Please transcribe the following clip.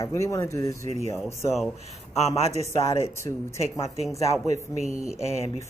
I really want to do this video. So I decided to take my things out with me, and before